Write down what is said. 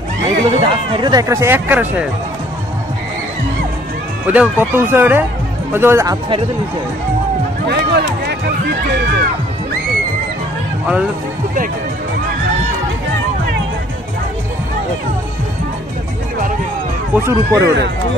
এগুলো যদি হাত ছাড়িয়ে দেয় এক কারে শেষ। ওই দেখো কত উঁচু ওটা, ওই যে হাত ছাড়িয়ে দিলে নিচে। প্রচুর উপরে ওঠে।